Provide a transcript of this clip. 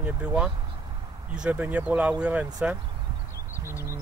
Nie była i żeby nie bolały ręce.